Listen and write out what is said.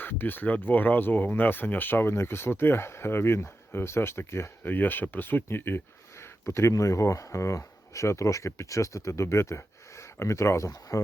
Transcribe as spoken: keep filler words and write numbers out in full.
Після двохразового внесення щавельної кислоти е, він е, все ж таки є ще присутній і потрібно його е, ще трошки підчистити, добити амітразом.